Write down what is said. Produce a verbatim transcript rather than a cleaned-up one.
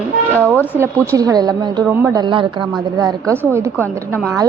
ஒரு சில பூச்செடிகள் எல்லாமே வந்துட்டு ரொம்ப டல்லாக இருக்கிற மாதிரி தான் இருக்குது. ஸோ இதுக்கு வந்துட்டு நம்ம ஆலோ.